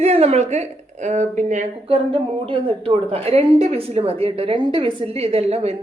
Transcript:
ഇത് നമ്മൾക്ക് പിന്നെ കുക്കറിന്റെ മൂടി ഒന്ന് ഇട്ട് കൊടുക്കാം. 2 വിസിൽ മതി കേട്ടോ. 2 വിസിലിൽ ഇതെല്ലാം വെന്ത്.